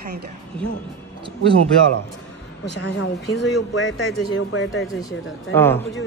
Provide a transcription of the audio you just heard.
看一点，不要了。为什么不要了？我想想，我平时又不爱带这些，又不爱带这些的，咱要不就。